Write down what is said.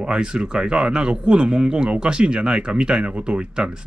愛する会が、なんかここの文言がおかしいんじゃないかみたいなことを言ったんです。